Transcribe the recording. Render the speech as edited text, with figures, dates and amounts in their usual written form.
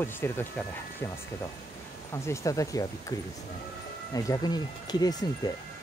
工事してる時から来てますけど、完成した時はびっくりですね。逆に綺麗すぎて。